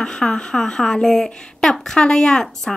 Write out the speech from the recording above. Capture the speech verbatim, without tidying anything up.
ห้าห้าห้า และตับคาลยะ